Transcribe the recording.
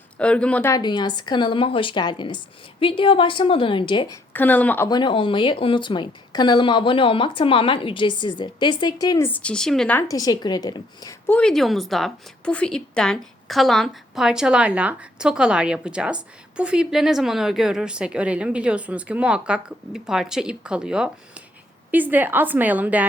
Örgü Model Dünyası kanalıma hoş geldiniz. Videoya başlamadan önce kanalıma abone olmayı unutmayın. Kanalıma abone olmak tamamen ücretsizdir. Destekleriniz için şimdiden teşekkür ederim. Bu videomuzda pufi ipten kalan parçalarla tokalar yapacağız. Pufi iple ne zaman örgü örürsek örelim biliyorsunuz ki muhakkak bir parça ip kalıyor. Biz de atmayalım değerli.